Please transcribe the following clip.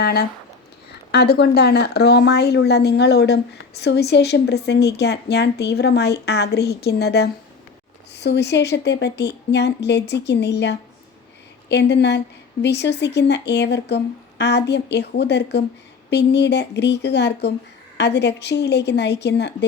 അതുകൊണ്ടാണ് റോമായിലുള്ള നിങ്ങളോടും സുവിശേഷം പ്രസംഗിക്കാൻ ഞാൻ തീവ്രമായി ആഗ്രഹിക്കുന്നത്. സുവിശേഷത്തെപ്പറ്റി ഞാൻ ലജ്ജിക്കുന്നില്ല. എന്തെന്നാൽ വിശ്വസിക്കുന്ന ഏവർക്കും, ആദ്യം യഹൂദർക്കും പിന്നീട് ഗ്രീക്കുകാർക്കും അത് രക്ഷയിലേക്ക് നയിക്കുന്ന.